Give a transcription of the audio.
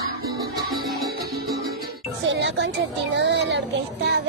Soy la concertina de la orquesta.